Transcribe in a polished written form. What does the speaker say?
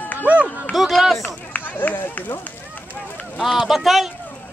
Douglas. Bakay.